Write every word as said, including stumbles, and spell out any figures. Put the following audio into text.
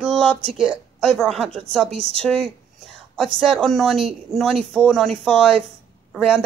Love to get over a hundred subbies too. I've sat on ninety, ninety-four, ninety-five, around.